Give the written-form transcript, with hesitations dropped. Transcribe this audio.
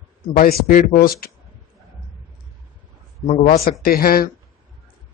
By speed post मंगवा सकते हैं।